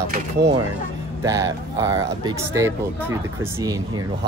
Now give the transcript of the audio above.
The corn that are a big staple to the cuisine here in Oaxaca.